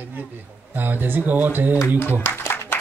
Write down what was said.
Hawajazikwa wote, yeye yuko.